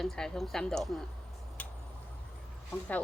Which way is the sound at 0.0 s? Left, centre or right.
Centre.